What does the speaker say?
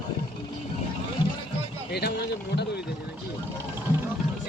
এটা মনে হচ্ছে মোটা দড়ি দিয়েছে নাকি?